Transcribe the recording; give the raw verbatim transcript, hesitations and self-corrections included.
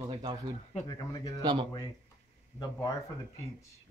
Smells like dog food. Like, I'm gonna get it out of the way. The bar for the peach.